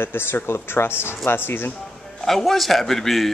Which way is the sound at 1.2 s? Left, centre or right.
Left.